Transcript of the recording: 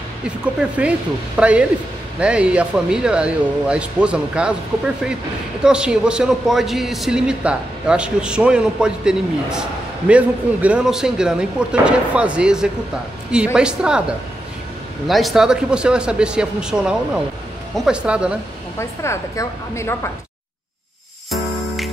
E ficou perfeito para ele, né? E a família, a esposa no caso, ficou perfeito. Então assim, você não pode se limitar. Eu acho que o sonho não pode ter limites, mesmo com grana ou sem grana. O importante é fazer, executar. E ir para a estrada. Na estrada que você vai saber se é funcional ou não. Vamos para a estrada, né? Vamos para a estrada, que é a melhor parte.